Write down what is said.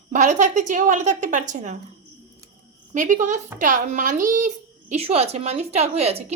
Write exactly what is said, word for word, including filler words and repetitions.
ভালো থাকতে চেয়েও ভালো থাকতে পারছে না। মেবি কোনো মানি ইস্যু আছে, মানি স্টাক হয়ে আছে।